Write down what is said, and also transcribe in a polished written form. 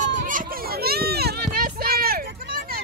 Tenías que llevar. Come on, Nestor. Come on.